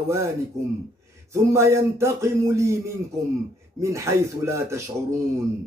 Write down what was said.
هوانكم، ثم ينتقم لي منكم من حيث لا تشعرون.